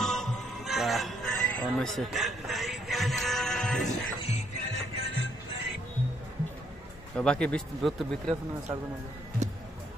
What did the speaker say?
বাহ, অন হয়েছে। বাকি ভিতরে আছে না চারজন।